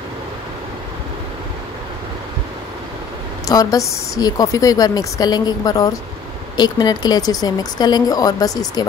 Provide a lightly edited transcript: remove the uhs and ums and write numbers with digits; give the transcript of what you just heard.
और बस ये कॉफ़ी को एक बार मिक्स कर लेंगे, एक बार और 1 मिनट के लिए अच्छे से मिक्स कर लेंगे। और बस इसके बाद।